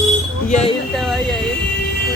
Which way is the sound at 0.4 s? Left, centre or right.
Left.